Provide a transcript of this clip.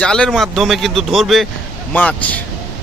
জালের মাধ্যমে কিন্তু ধরবে মাছ।